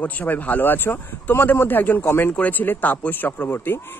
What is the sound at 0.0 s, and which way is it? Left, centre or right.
Speech, left.